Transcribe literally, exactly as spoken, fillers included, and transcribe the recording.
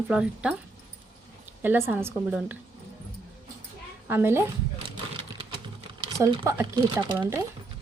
Flower ಹಿಟ್ಟು ಎಲ್ಲ ಸಾಣಿಸ್ಕೊಂಬಿಡೋಣ್ರಿ. ಆಮೇಲೆ ಸ್ವಲ್ಪ ಅಕ್ಕಿ ಹಿಟ್ಟು ಹಾಕೊಳ್ಳೋಣ್ರಿ.